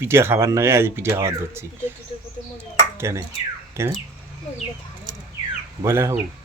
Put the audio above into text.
পিঠে খাবার না, আজ পিঠে খাবার ধরছি। কেন কেন ব্রয়লার খাবো?